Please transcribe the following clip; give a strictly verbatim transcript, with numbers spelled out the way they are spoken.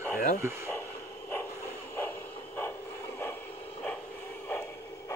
Yeah.